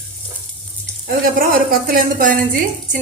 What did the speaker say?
அதுக்கப்புறம் ஒரு 10லேருந்து 15 சின்ன